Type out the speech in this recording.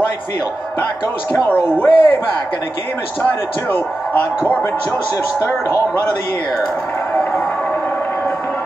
Right field. Back goes Keller way back, and the game is tied at 2 on Corban Joseph's third home run of the year.